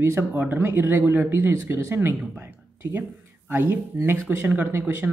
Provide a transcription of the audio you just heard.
ये सब ऑर्डर में इरेगुलरिटीज है, इसकी वजह से नहीं हो पाएगा। ठीक है, आइए नेक्स्ट क्वेश्चन करते हैं। क्वेश्चन।